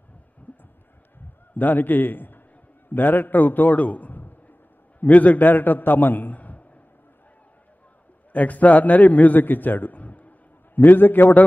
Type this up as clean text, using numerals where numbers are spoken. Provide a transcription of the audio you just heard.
దానికి డైరెక్టర్ తోడు music director Thaman extraordinary music ఇచ్చాడు. మ్యూజిక్ ఇవ్వడం.